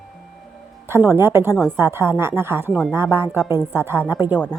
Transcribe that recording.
ถนนเนี่ยเป็นถนนสาธารณะนะคะ ถนนหน้าบ้านก็เป็นสาธารณประโยชน์นะ